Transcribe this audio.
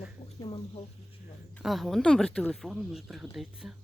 Кухня, мангал, харчування. Ага, номер телефону може пригодиться.